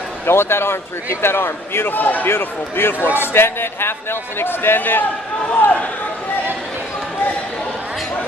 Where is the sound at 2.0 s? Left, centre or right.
Left.